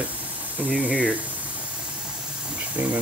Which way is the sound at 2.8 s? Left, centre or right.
Right.